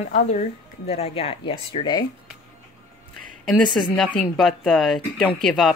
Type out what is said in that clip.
Other that I got yesterday, and this is nothing but the Don't Give Up.